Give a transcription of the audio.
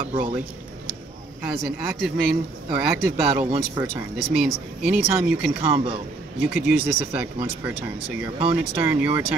Broly has an active main or active battle once per turn. This means anytime you can combo, you could use this effect once per turn. So your opponent's turn, your turn.